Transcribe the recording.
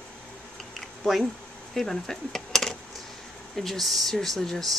Boing. Hey, Benefit. And just seriously just.